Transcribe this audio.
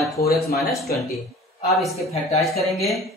4x minus 20। अब इसके factorise करेंगे।